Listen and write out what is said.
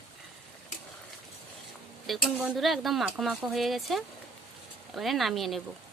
দেখুন বন্ধুরা, একদম মাখো মাখো হয়ে গেছে। এবারে নামিয়ে নেব।